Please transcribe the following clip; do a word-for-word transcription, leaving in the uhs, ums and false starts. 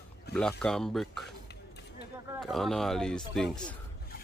Black and brick and all these things.